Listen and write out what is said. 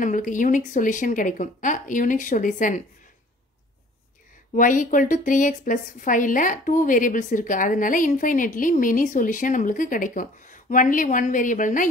நம்மளுக்கு unique solution கிடைக்கும். Unique solution. Y equal to 3x plus 5ல two variables இருக்குது. அதனால infinitely many solution நம்மளுக்கு கிடைக்கும். Only one வேரியபிள்னா.